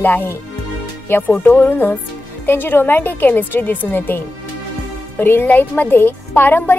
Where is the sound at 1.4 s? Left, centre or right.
Left.